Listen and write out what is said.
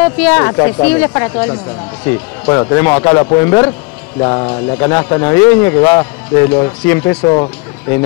Propia, accesibles para todo el mundo. Sí, bueno, tenemos acá, la pueden ver, la canasta navideña que va de los 100 pesos en